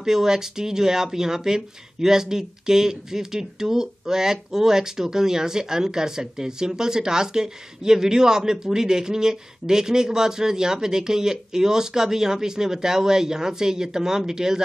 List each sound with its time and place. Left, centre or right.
0.0 s speech: centre